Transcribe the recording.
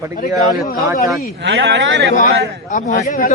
फट गया कांच। अब हॉस्पिटल।